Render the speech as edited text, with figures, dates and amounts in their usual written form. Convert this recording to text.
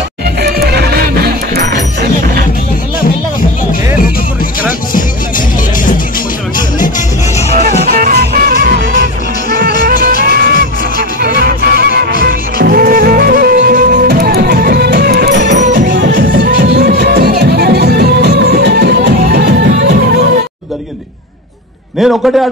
జరిగింది. నేను ఒకటే.